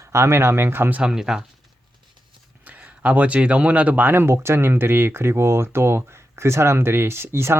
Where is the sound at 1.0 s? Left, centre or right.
Centre.